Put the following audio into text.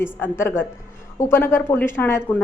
अंतर्गत उपनगर पोलीस ठाण्यात गुन्हा.